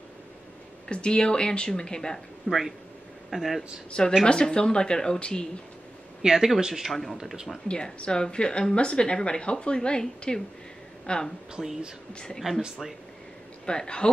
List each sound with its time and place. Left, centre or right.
0.8 s speech: left
2.5 s speech: left
3.3 s speech: centre
4.2 s speech: centre
6.2 s speech: centre
6.9 s speech: centre
7.6 s speech: left
11.5 s speech: centre
12.1 s speech: left
12.4 s speech: centre
13.7 s speech: left